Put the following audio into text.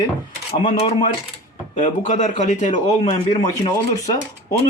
Ama normal bu kadar kaliteli olmayan bir makine olursa onu